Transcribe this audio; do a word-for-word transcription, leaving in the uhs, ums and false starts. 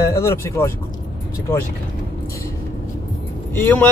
A dor psicológico, psicológica. E uma.